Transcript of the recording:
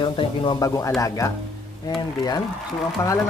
Meron tayong kinuha bagong alaga. And yan. So ang pangalan